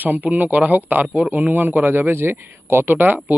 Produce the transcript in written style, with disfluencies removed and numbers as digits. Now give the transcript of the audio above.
সম্পূর্ণ করা হোক, তারপর অনুমান করা যাবে যে কতটা।